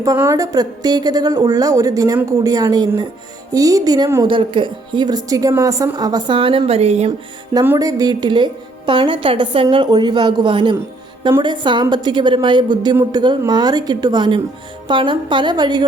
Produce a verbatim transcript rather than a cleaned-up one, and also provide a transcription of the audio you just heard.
ഒരുപാട് പ്രത്യേകതകൾ ഉള്ള ഒരു ദിനം കൂടിയാണ് ഇന്ന്. ഈ ദിനം മുതൽക്ക് ഈ വൃശ്ചിക മാസം അവസാനം വരെയും നമ്മുടെ വീട്ടിലെ പണതടസ്സങ്ങൾ ഒഴിവാകുവാനും നമ്മുടെ സാമ്പത്തികപരമായ ബുദ്ധിമുട്ടുകൾ മാറിക്കിട്ടുവാനും പണം പല വഴികൾ.